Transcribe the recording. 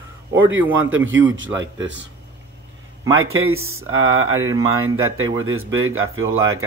Or do you want them huge like this? My case, I didn't mind that they were this big. I feel like